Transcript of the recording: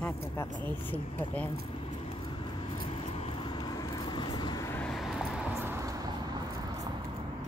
Happy I got my AC put in.